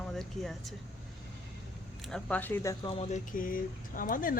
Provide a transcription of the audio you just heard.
আমাদের কি আছে। আর পাশেই দেখো আমাদের ক্ষেত, আমাদের।